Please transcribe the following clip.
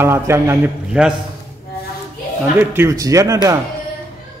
Latihan nyanyi belas. Nanti di ujian ada.